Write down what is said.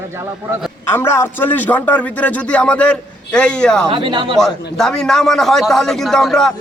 আমরা 48 ঘন্টার ভিতরে যদি আমাদের এই দাবি না মানা হয়, তাহলে কিন্তু আমরা।